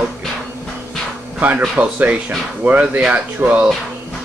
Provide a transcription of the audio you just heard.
Counterpulsation, where the actual